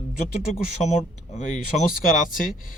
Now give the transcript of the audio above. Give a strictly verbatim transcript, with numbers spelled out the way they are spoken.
যতটুকু সমর এই সংস্কার আছে।